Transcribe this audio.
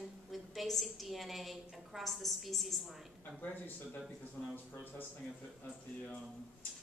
With basic DNA across the species line. I'm glad you said that, because when I was protesting at the